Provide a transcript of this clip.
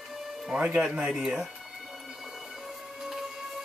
Well, I got an idea.